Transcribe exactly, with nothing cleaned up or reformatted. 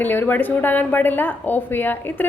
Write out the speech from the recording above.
ഒരുപാട് ചൂടാകാൻ പാടില്ല. ഓഫ് ചെയ്യുക. ഇത്ര.